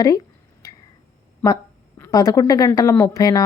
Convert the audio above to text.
11:34.